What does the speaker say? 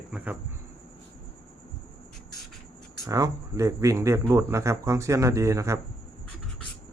นะครับ เอาเลขวิ่งเลขรูดนะครับของเซียนนาดีนะครับ